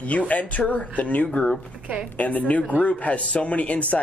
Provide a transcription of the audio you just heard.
You enter the new group, Okay. and the new group has so many inside.